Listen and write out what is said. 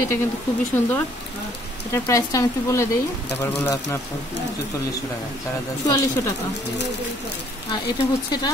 এটা কিন্তু খুবই সুন্দর। এটার প্রাইসটা আমি একটু বলে দিই। তারপর বলো আপনার 4400 টাকা, 4400 টাকা। আর এটা হচ্ছে এটা।